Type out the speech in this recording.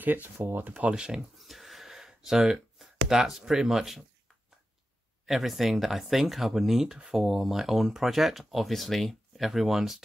kit for the polishing. So that's pretty much everything that I think I will need for my own project. Obviously, everyone's